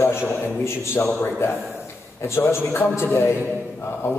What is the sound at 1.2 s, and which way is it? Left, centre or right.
A man's voice, left.